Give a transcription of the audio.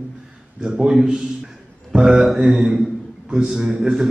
De apoyos para este.